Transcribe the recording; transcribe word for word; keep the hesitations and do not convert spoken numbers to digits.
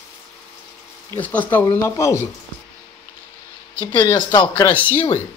Я поставлю на паузу. Теперь я стал красивый.